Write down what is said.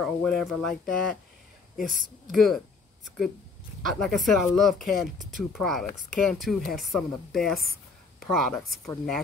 Or whatever like that. It's good. It's good. Like I said, I love Cantu products. Cantu has some of the best products for